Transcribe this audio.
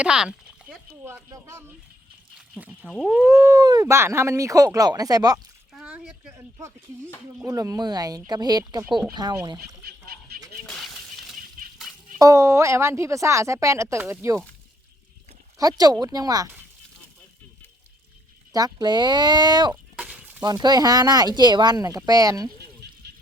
ถ่าน เฮ็ดปวกดอกดำ โอ้ย บ้านเฮามันมีโคกหรอกนะใส่บ่ หาเฮ็ดก็อันพ่อตะขี้ กูละเมื่อยกับเห็ดกับโคกเฮาเนี่ย โอ้ย ไอ้วันพี่ภาษาใส่แป้นอะเติดอยู่ เขาจูดยังวะ จักแล้ว บ่อนเคยหาหน้าอีเจวันน่ะกะแป้น